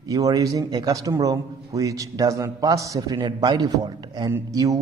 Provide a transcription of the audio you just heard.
You are using a custom ROM which does not pass SafetyNet by default, and you